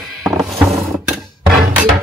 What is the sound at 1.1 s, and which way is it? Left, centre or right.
Music, centre.